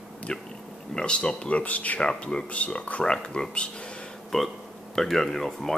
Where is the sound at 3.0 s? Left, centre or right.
Centre.